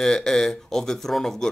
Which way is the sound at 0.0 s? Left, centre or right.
Centre.